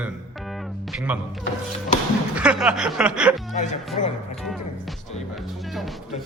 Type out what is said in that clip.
100만 원. 아니 진짜 불어가지고 발 청국장 진짜 이발 청국장.